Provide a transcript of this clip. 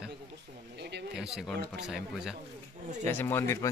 त्यहाँपछि गर्नुपर्छ हामी पूजा। यहाँ चाहिँ मन्दिर पनि।